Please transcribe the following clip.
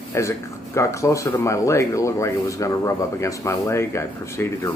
As it got closer to my leg, it looked like it was going to rub up against my leg. I proceeded to